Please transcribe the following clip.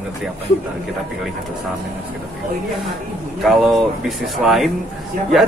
Mengerti apa yang kita pilih atau saham yang harus kita pilih. Kalau bisnis lain ya.